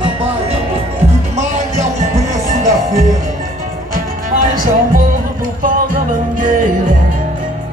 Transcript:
Trabalha e malha o preço da feira. Mas ao morro do pau da bandeira.